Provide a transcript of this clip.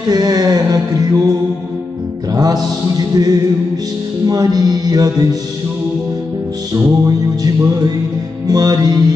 Terra criou, um traço de Deus, Maria deixou, um sonho de mãe, Maria.